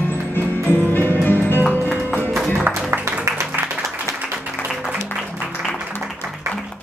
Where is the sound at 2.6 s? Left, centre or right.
Right.